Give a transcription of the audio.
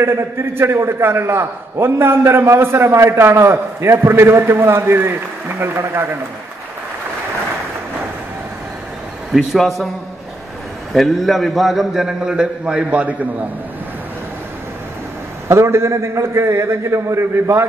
തിരിച്ചടി കൊടുക്കാനുള്ള ഒന്നാം തരം അവസരമായിട്ടാണ് ഏപ്രിൽ 23-ാം തീയതി നിങ്ങൾ കണക്കാക്കേണ്ടത്. വിശ്വാസം എല്ലാ വിഭാഗം ജനങ്ങളുടെയുമായും ബാധിക്കുന്നതാണ്. അതുകൊണ്ട് ഇതിനെ നിങ്ങൾക്ക് ഏതെങ്കിലും ഒരു വിഭാഗ